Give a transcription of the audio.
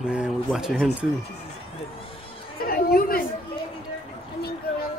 Man, we're watching him too. It's like a human. I mean gorilla.